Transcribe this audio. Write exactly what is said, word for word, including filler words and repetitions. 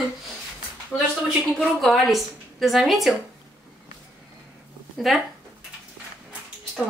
Мы даже с тобой чуть не поругались. Ты заметил? Да? Что?